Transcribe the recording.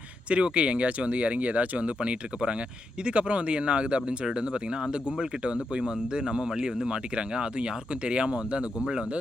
சரி ஓகே, எங்கேயாச்சும் வந்து இறங்கி ஏதாச்சும் வந்து பண்ணிட்டு இருக்க போகிறாங்க. இதுக்கப்புறம் வந்து என்ன ஆகுது அப்படின்னு சொல்லிட்டு வந்து பார்த்தீங்கன்னா அந்த கும்பல் கிட்ட வந்து போய் வந்து நம்ம மல்லி வந்து மாட்டிக்கிறாங்க. அதுவும் யாருக்கும் தெரியாமல் வந்து அந்த கும்பலில் வந்து.